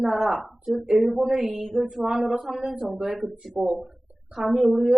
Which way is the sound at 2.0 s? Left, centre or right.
Centre.